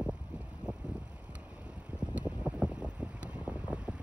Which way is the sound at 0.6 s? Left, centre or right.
Centre.